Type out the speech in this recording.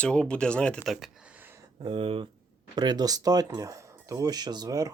Цього буде, знаєте, так, предостатньо, того що зверху.